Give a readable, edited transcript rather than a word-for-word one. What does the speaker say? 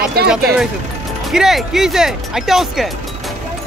যাত্রা। কিরে কি হইছে? আইটা আজকে।